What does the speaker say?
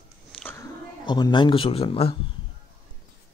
अब 9 को सोल्युसनमा।